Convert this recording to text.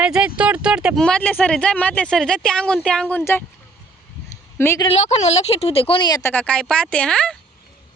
जाय जाय, तोड तोड त्या मधल्या सरी जाय, मधल्या सरी जाय, ते अंगून ते अंगून जाय. मी इकडे लोकांवर लक्ष ठेवते, कोणी येतं का काय पाहते. हा.